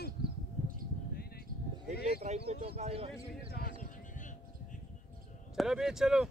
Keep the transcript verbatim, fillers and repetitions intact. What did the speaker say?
देख ले ड्राइव पे चौका आएगा। चलो भैया चलो।